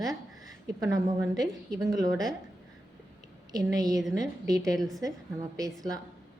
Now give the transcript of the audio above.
இப்போ நம்ம வந்து இவங்களோட என்ன ஏதுன்னு டீட்டெயில்ஸு நம்ம பேசலாம்.